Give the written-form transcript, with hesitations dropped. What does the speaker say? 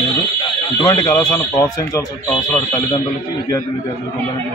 లేదు. ఇటువంటి కళాశాలను ప్రోత్సహించాల్సిన అవసరం అటు తల్లిదండ్రులకి, విద్యార్థులకు ఉందని.